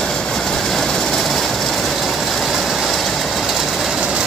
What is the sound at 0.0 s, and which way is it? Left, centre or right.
Vehicle, centre.